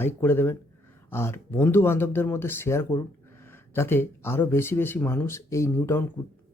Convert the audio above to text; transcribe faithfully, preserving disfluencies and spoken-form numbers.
Like করে দেবেন আর বন্ধু বান্ধবদের মধ্যে শেয়ার করুন, যাতে আরও বেশি বেশি মানুষ এই নিউ টাউন।